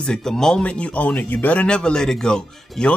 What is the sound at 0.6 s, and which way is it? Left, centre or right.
Speech, left.